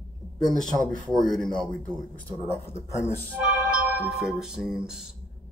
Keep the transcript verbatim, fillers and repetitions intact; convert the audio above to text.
Been this channel before, you already know how we do it. We started off with the premise, three favorite scenes.